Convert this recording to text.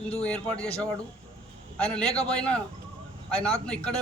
ఏర్పాటు చేసేవాడు. ఆయన లేకపోయినా ఆయన ఆత్మ ఇక్కడే.